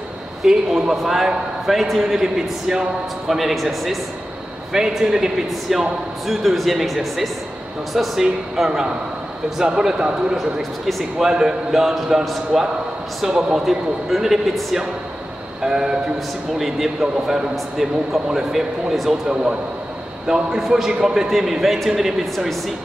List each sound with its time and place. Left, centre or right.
0.5 s a man's voice: centre
4.7 s a man's voice: centre
6.2 s a man's voice: centre
10.9 s a man's voice: centre
11.2 s a man's voice: centre